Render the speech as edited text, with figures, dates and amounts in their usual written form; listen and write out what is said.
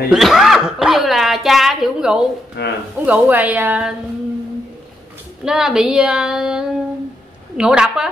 Cũng như là cha thì uống rượu, uống rượu rồi nó bị ngộ độc á.